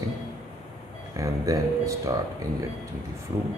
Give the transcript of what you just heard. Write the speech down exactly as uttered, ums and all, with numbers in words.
And then start injecting the fluid.